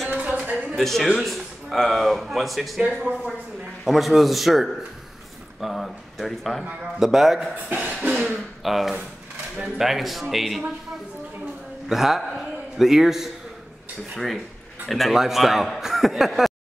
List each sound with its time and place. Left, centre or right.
0.1 s a sound: right
0.7 s speech: centre
2.8 s speech: centre
3.8 s speech: centre
11.9 s a man's voice: centre